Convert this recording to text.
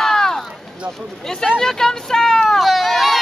Et c'est mieux comme ça.